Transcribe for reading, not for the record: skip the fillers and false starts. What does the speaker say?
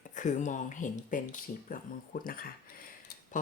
คือมองเห็นเป็นสีเปลือกมังคุดนะคะ